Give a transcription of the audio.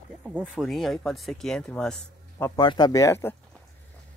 Tem algum furinho aí, pode ser que entre, mas com a porta aberta.